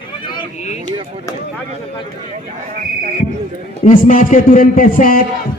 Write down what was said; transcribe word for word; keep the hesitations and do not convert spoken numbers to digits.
इस मैच के तुरंत पश्चात।